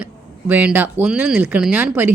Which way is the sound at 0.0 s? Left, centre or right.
Centre.